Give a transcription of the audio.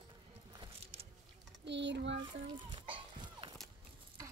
دیر بازم.